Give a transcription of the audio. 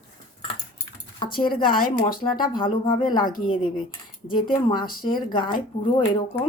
মাছের গায়ে মশলাটা ভালোভাবে লাগিয়ে দেবে, যেতে মাছের গায়ে পুরো এরকম।